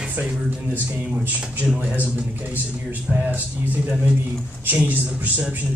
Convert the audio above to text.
Favored in this game, which generally hasn't been the case in years past. Do you think that maybe changes the perception?